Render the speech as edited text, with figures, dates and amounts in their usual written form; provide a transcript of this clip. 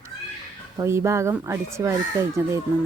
അപ്പോൾ ഈ ഭാഗം അടിച്ച് വാരി കഴിഞ്ഞതായിരുന്നു.